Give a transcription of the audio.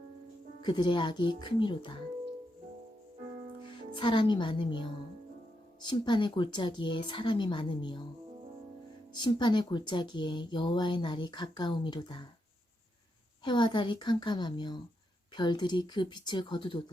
그들의 악이 큼이로다. 사람이 많으며 심판의 골짜기에 사람이 많으며 심판의 골짜기에 여호와의 날이 가까움이로다. 해와 달이 캄캄하며 별들이 그 빛을 거두도다.